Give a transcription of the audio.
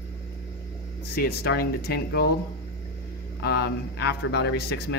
See, it's starting to tint gold. After about every 6 minutes.